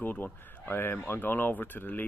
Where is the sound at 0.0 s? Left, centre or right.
Left.